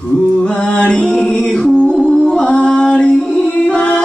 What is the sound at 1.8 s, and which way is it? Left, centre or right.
Music, centre.